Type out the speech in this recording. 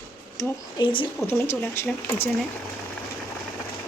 তো এই যে প্রথমেই চলে আসলাম কিচেনে।